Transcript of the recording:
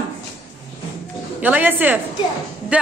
يلا يا سيف.